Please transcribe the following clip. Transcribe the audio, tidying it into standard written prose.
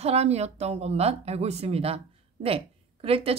사람이었던 것만 알고 있습니다. 네, 그럴 때.